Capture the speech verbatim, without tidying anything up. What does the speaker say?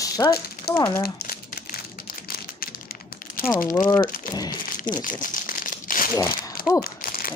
Shut. Come on now. Oh, Lord. Give me a second. Yeah. Whew.